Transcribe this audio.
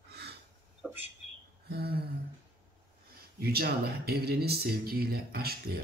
Çok şükür. Ha. Yüce Allah evreni sevgiyle, aşkla.